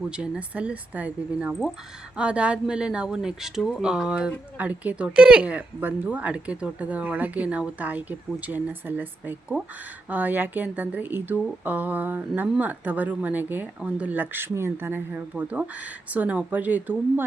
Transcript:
ಪೂಜೆಯನ್ನು ಸಲ್ಲಿಸ್ತಾ ಇದ್ದೀವಿ ನಾವು. ಅದಾದಮೇಲೆ ನಾವು ನೆಕ್ಸ್ಟು ಅಡಿಕೆ ತೋಟಕ್ಕೆ ಬಂದು ಅಡಿಕೆ ತೋಟದ ಒಳಗೆ ನಾವು ತಾಯಿಗೆ ಪೂಜೆಯನ್ನು ಸಲ್ಲಿಸಬೇಕು. ಯಾಕೆ ಅಂತಂದರೆ ಇದು ನಮ್ಮ ತವರು ಮನೆಗೆ ಒಂದು ಲಕ್ಷ್ಮಿ ಅಂತಲೇ ಹೇಳ್ಬೋದು. ಸೊ ನಮ್ಮ ಅಪ್ಪಾಜಿ ತುಂಬ.